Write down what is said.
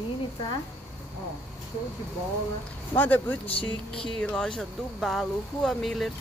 Tá? Ó, show de bola. Moda Boutique, loja do Balo, Rua Miller.